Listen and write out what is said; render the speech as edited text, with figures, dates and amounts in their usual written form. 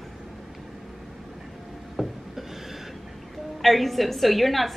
Are you so you're not